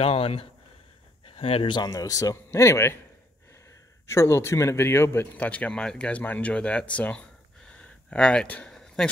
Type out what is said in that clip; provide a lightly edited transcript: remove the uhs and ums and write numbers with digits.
Don headers on those. So anyway, short little 2-minute video, but thought you guys might enjoy that. So, all right.